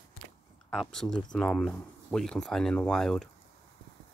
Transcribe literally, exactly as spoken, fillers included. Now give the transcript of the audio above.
Absolute phenomenal what you can find in the wild.